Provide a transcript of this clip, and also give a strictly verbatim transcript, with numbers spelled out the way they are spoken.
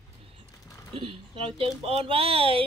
ត្រូវជើងប្អូនវើយ។